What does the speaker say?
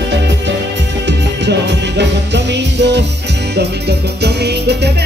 Domingo con domingo, domingo con domingo te.